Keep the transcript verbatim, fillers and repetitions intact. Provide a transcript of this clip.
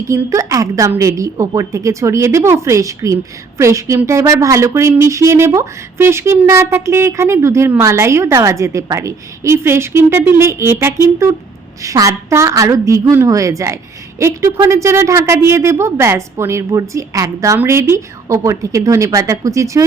কিন্তু একদম রেডি। ওপর থেকে ছড়িয়ে দেবো fresh cream. Fresh ক্রিমটা এবার ভালো করে মিশিয়ে নেব। ফ্রেশ ক্রিম না থাকলে এখানে দুধের মালাইও দেওয়া যেতে পারে। এই ফ্রেশ ক্রিমটা দিলে এটা কিন্তু স্বাদটা আরও দ্বিগুণ হয়ে যায়। একটুক্ষণের জন্য ঢাকা দিয়ে দেবো। ব্যাস, পনির ভুর্জি একদম রেডি। ওপর থেকে ধনে পাতা কুচি।